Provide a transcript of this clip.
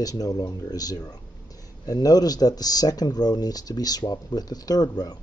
Is no longer a 0. And notice that the second row needs to be swapped with the third row.